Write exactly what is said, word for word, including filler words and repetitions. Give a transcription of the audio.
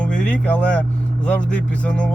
Новий рік, але завжди після Нового.